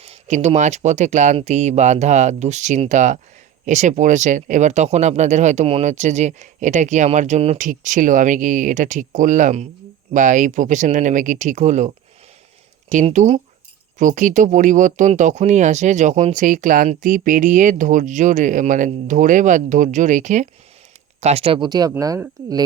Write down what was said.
কিন্তু মাঝপথে ক্লান্তি, বাধা, দুশ্চিন্তা এসে পড়েছে। এবার তখন আপনাদের হয়তো মনে হচ্ছে যে এটা কি আমার জন্য ঠিক ছিল, আমি কি এটা ঠিক করলাম, বা এই প্রফেশনে নেমে কি ঠিক হলো? কিন্তু প্রকৃত পরিবর্তন তখনই আসে যখন সেই ক্লান্তি পেরিয়ে ধৈর্য মানে ধরে বা ধৈর্য রেখে কাজটার প্রতি আপনার।